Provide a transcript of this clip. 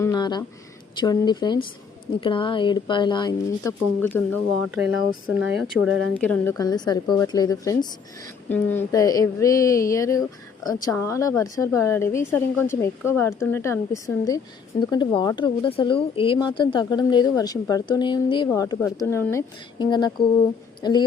ఉన్నారా? చూడండి ఫ్రెండ్స్, ఇక్కడ ఏడుపాయల ఎంత పొంగుతుందో, వాటర్ ఎలా వస్తున్నాయో చూడడానికి రెండు కళ్ళు సరిపోవట్లేదు friends. Every year చాలా వర్షాలు పడేవి, ఈసారి ఇంకొంచెం ఎక్కువ పడుతున్నట్టు అనిపిస్తుంది. ఎందుకంటే వాటర్ కూడా అసలు ఏమాత్రం తగ్గడం లేదు, వర్షం పడుతూనే ఉంది, వాటర్ పడుతూనే ఉన్నాయి. ఇంకా నాకు లీవ్.